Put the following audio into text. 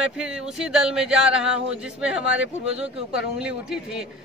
मैं फिर उसी दल में जा रहा हूं जिसमें हमारे पूर्वजों के ऊपर उंगली उठी थी।